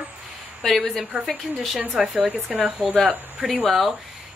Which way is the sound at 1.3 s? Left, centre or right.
Centre.